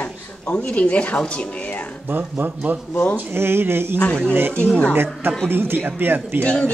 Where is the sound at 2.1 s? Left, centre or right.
Right.